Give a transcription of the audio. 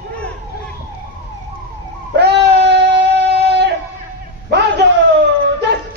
Parade! बाजू!